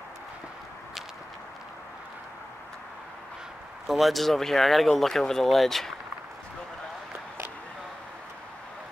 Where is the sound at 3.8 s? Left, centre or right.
Centre.